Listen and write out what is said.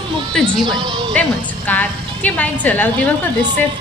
મુક્ત જીવન તેમજ કાર કે બાઇક ચલાવતી વખતે સેફ.